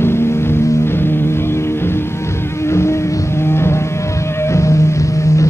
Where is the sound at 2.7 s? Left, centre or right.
Left.